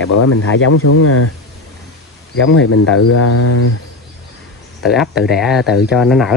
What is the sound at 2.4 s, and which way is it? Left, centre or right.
Speech, left.